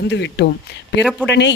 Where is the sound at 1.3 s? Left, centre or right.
Left.